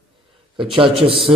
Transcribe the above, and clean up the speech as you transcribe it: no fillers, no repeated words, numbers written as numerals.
Că ceea ce